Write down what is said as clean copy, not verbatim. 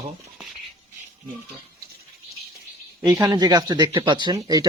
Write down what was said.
এইখানে যে গাছটা দেখতে পাচ্ছেন এইটা।